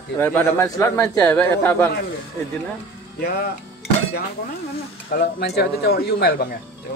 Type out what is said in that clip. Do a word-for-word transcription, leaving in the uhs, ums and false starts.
Daripada main slot main cewek kata abang. Izinnya. Ya jangan konangan lah. Kalau main cewek itu cowok Yumel bang ya?